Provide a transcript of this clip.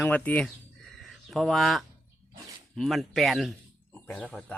งว่าติ เพราะว่ามันแปน แปนแล้วข่อยต